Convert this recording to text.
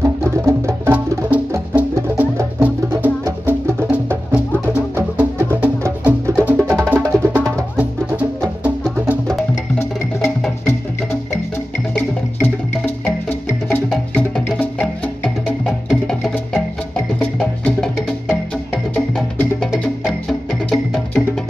(no speech)